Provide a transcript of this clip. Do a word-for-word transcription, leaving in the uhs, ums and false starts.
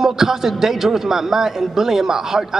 More constant daydream with my mind and bullying my heart. I